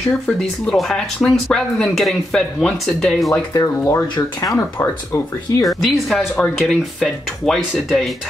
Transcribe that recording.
For these little hatchlings, rather than getting fed once a day like their larger counterparts over here, these guys are getting fed twice a day to